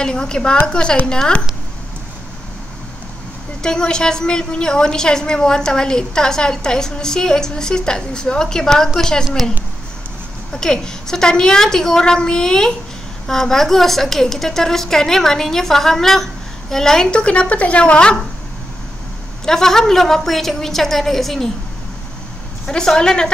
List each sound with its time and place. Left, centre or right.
0.0 s a woman's voice: centre
3.6 s a woman's voice: centre
10.5 s a woman's voice: centre
19.4 s speech: centre
22.7 s a woman's voice: centre